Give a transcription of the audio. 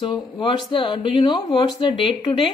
So do you know what's the date today?